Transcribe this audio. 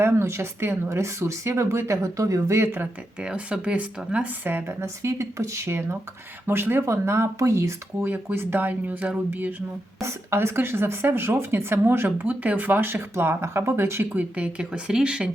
Певну частину ресурсів ви будете готові витратити особисто на себе, на свій відпочинок, можливо, на поїздку якусь дальню зарубіжну. Але, скоріше за все, в жовтні це може бути в ваших планах, або ви очікуєте якихось рішень.